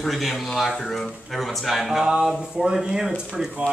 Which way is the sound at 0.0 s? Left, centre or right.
Centre.